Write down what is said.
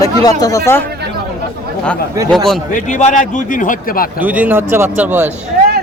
কি বাচ্চা চাচা? বকন। বেটি বাড়ায় 2 দিন হচ্ছে বাচ্চা। 2 দিন হচ্ছে বাচ্চার বয়স।